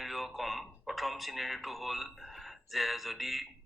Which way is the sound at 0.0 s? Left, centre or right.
Centre.